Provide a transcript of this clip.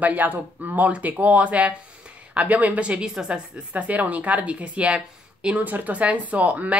Sbagliato molte cose. Abbiamo invece visto stasera un Icardi che si è in un certo senso